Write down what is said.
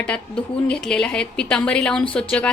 धुवून घेतलेल्या आहेत. पितांबरी लावून स्वच्छ.